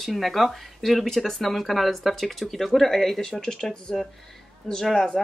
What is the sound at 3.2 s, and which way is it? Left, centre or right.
Speech, centre.